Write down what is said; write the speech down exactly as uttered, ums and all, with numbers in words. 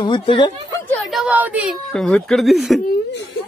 ভূত থেকে ছোট বৌদি ভূত করে দিয়েছে।